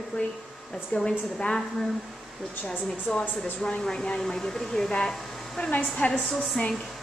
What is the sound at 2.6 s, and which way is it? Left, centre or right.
Speech, centre.